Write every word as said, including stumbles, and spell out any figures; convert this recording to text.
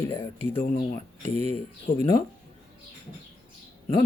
လိုက်ဒီသုံးလုံးကတစ်ဟုတ်ပြီနော်။